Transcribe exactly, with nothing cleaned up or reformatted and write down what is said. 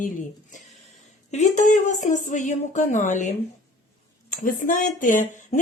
Вітаю вас на своєму каналі. Ви знаєте,